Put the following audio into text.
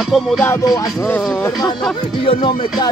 Acomodado, así de simple, hermano, y yo no me callo.